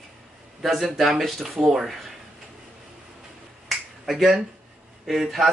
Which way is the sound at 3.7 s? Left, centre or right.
Centre.